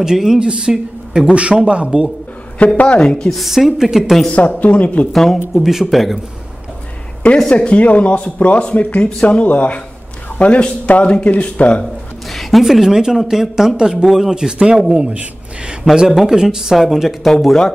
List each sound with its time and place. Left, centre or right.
0.0 s a woman's voice: centre
2.6 s speech: left
3.0 s a woman's voice: centre
3.3 s speech: centre
4.3 s speech: left
5.1 s speech: centre
7.5 s speech: left
12.3 s speech: centre
14.3 s speech: centre
17.4 s speech: centre